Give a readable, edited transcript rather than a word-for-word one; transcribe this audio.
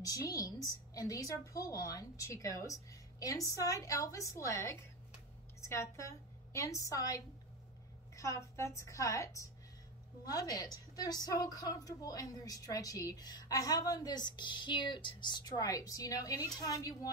Jeans, and these are pull-on Chico's, inside Elvis leg. It's got the inside cuff that's cut. Love it. They're so comfortable and they're stretchy. I have on this cute stripes. You know, anytime you want